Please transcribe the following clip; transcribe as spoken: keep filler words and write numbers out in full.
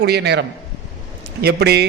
கூடிய நேரம். எப்படி?